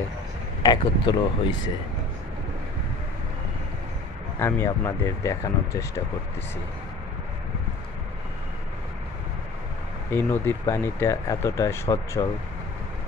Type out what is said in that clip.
একত্র হয়েছে। আমি আপনাদের দেখানোর চেষ্টা করতেছি। এই নদীর পানিটা এতটাই সচ্ছল।